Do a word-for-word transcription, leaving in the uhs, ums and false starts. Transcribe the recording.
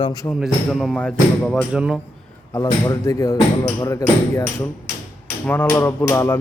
অংশ নিজের জন্য, মায়ের জন্য, বাবার জন্য আল্লাহর ঘরের দিকে, আল্লাহর ঘরের কাছে এগিয়ে আসুন। মহান আল্লাহ রব্বুল আলম।